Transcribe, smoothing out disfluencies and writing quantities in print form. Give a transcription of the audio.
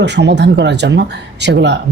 সমাধান করার জন্য সেগুলো।